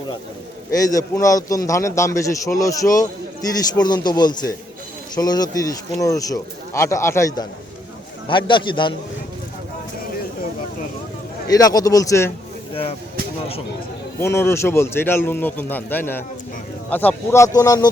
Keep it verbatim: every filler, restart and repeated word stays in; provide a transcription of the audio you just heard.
এই যে পুরাতন ধানের দাম বেশি, ষোলোশো তিরিশ পর্যন্ত বলছে, ষোলোশো তিরিশ, পনেরোশো আট আঠাশ ধান। ভাইডা কি ধান? এটা কত বলছে? পনেরোশো বলছে। এটা নতুন ধান, তাই না? আচ্ছা, পুরাতন আর নতুন।